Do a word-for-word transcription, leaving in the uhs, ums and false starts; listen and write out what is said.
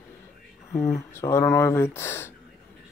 Uh, so I don't know if it's.